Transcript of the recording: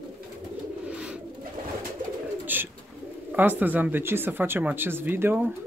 Astăzi am decis să facem acest video.